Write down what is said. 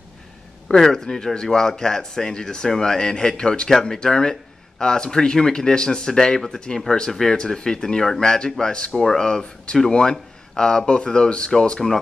We're here with the New Jersey Wildcats, Sanji DeSumma and head coach Kevin McDermott. Some pretty humid conditions today, but the team persevered to defeat the New York Magic by a score of 2-1. Both of those goals coming off